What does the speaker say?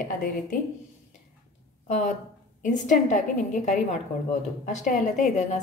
ಅದೇ ರೀತಿ ಇನ್ಸ್ಟೆಂಟಾಗಿ ನಿಮಗೆ ಕರಿ ಮಾಡ್ಕೊಳ್ಬೋದು. ಅಷ್ಟೇ ಅಲ್ಲದೆ ಇದನ್ನು